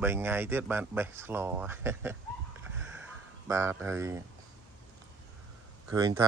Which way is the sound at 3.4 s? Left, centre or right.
Centre.